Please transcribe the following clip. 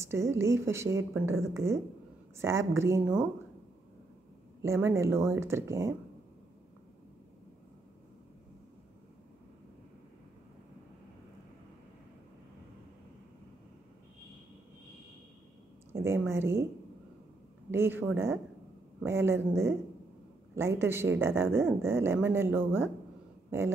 First லீஃபை shade பண்ணுறதுக்கு சாப் க்ரீனும் lemon எல்லோவும் எடுத்திருக்கேன். இதே மாதிரி லீஃபோட மேலேருந்து லைட்டர் ஷேட், அதாவது அந்த லெமன் எல்லோவை மேலே.